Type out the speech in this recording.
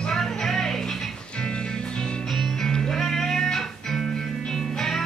But hey, where